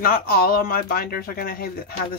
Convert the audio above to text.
Not all of my binders are going to have the